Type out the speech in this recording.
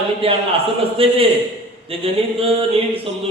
आम्ही ते आणलं, असं नसतंय ते. ते गणित नीट समजून.